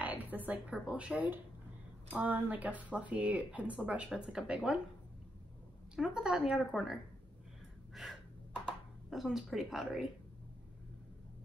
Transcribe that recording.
This like purple shade on like a fluffy pencil brush, but it's like a big one. I'm gonna put that in the outer corner. This one's pretty powdery.